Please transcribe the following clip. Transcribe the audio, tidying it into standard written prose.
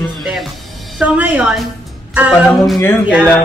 System. So ngayon, Sa panahon ngayon, kailangan.